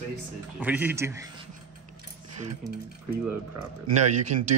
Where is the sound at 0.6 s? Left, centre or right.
Centre.